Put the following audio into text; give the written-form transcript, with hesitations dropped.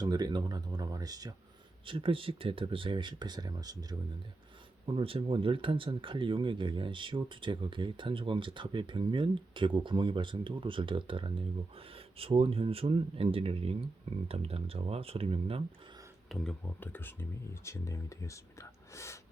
들이 너무나 너무나 많으시죠? 실패지식 데이터베이스 해외 실패 사례 말씀드리고 있는데, 오늘 제목은 열탄산 칼리 용액에 의한 CO2 제거기의 탄소강제 탑의 벽면 개구 구멍이 발생되고 누설되었다라는 내용이고, 소원현순 엔지니어링 담당자와 소리명남 동경공업대 교수님이 지은 내용이 되겠습니다.